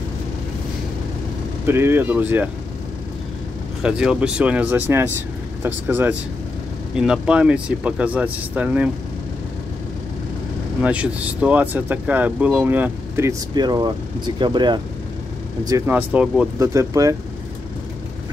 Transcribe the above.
Привет, друзья! Хотел бы сегодня заснять, так сказать, и на память, и показать остальным. Значит, ситуация такая. Было у меня 31 декабря 2019 года ДТП.